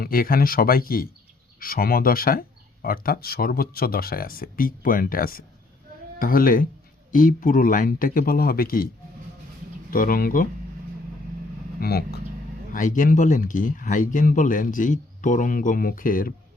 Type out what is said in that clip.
এখানে সবাই কি সমদশায়, অর্থাৎ সর্বোচ্চ দশায় আছে, পিক পয়েন্টে আছে। তাহলে এই পুরো লাইনটাকে বলা হবে কি? তরঙ্গ মুখ। হাইগেন বলেন কি? হাইগেন বলেন যে এই তরঙ্গ মুখের